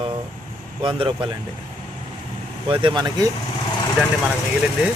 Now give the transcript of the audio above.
100 రూపాయలండి. పోతే మనకి ఇదండి మనకు మిగిలింది.